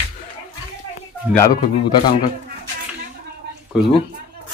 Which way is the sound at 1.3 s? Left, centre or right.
Centre.